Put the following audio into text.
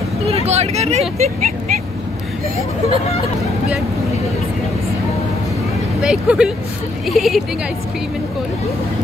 तू रिकॉर्ड कर रही? We are cool girls, guys. Very cool. Eating ice cream in cold.